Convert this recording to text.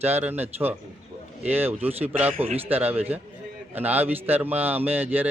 4 અને 6 એ જોશીપરા આખો વિસ્તાર આવે છે અને આ વિસ્તારમાં અમે જ્યારે